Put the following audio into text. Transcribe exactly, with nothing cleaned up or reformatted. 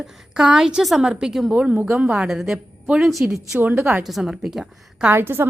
കാഴ്ച സമർപ്പിക്കുമ്പോൾ മുഖം വാടരുത്. എപ്പോഴും ചിരിച്ചുകൊണ്ട് കാഴ്ച സമർപ്പിക്കുക. കാഴ്ച.